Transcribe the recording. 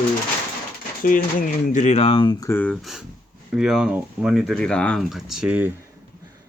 수의 선생님들이랑 그 위원 어머니들이랑 같이.